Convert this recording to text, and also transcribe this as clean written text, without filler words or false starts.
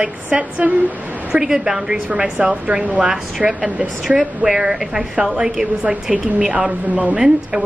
Like set some pretty good boundaries for myself during the last trip and this trip, where if I felt like it was like taking me out of the moment, I